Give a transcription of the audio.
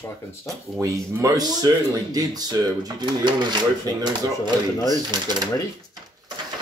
Fucking stuff. We most certainly did, sir. Would you do the honours of opening those up, please? Open those and get them ready.